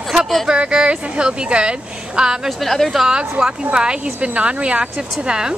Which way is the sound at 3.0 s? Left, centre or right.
Centre.